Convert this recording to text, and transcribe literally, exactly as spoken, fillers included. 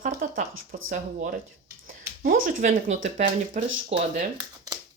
Карта також про це говорить. Можуть виникнути певні перешкоди.